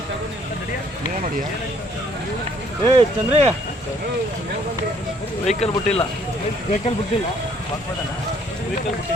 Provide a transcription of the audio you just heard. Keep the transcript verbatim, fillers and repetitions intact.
ಏ ಚಂದ್ರಿ, ವೆಹಿಕಲ್ ಬಿಟ್ಟಿಲ್ಲ. ವೆಹಿಕಲ್ ಬಿಟ್ಟಿಲ್ಲ. ವೆಹಿಕಲ್.